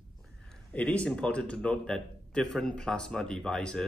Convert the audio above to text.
It is important to note that different plasma devices